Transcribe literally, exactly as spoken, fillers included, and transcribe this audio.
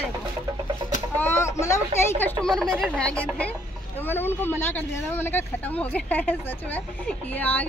मतलब कई कस्टमर मेरे रह गए थे तो मैंने उनको मना कर दिया था, मैंने कहा ख़त्म हो गया है सच में। ये आ।